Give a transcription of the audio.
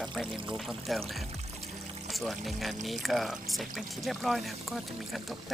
ไปเรียนรู้เพิ่มเติมนะครับ ส่วนในงานนี้ก็เสร็จเป็นที่เรียบร้อยนะครับ ก็จะมีการตกแต่ง